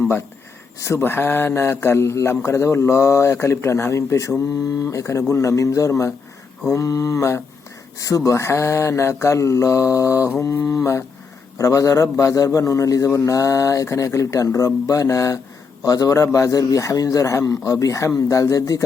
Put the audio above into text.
বাদ। সুবহানাকাল লাম খারা যাব ল একালিপ টান, হামিম পেশ হুম, এখানে গুন্না মিম জর মা হুম্মা সুবহানাকাল্লাহুম্মা। রবাজার রব বাজার বা নুন আলি জবর না, এখানে একালিপ টান রব্বানা অজবরা বাজার বি হামিম জর হাম অবিহাম দাল জের দি।